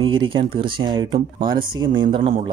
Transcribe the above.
ക്രമീകരിക്കാൻ തീർച്ചയായിട്ടും മാനസിക നിയന്ത്രണമുള്ള